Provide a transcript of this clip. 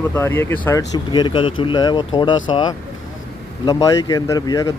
बता रही है कि side shift gear का जो चूल्हा है वो थोड़ा सा लंबाई के अंदर भी है।